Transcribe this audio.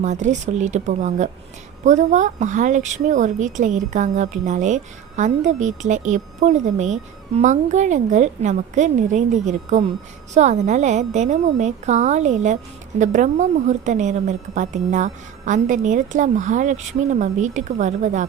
மாதிரி சொல்லிட்டு போவாங்க. பொதுவாக மகாலட்சுமி ஒரு வீட்டில் இருக்காங்க அப்படின்னாலே அந்த வீட்டில் எப்பொழுதுமே மங்களங்கள் நமக்கு நிறைந்து இருக்கும். ஸோ அதனால் தினமுமே காலையில் அந்த பிரம்ம முகூர்த்த நேரம் இருக்குது பார்த்திங்கன்னா, அந்த நேரத்தில் மகாலட்சுமி நம்ம வீட்டுக்கு வருவதாக.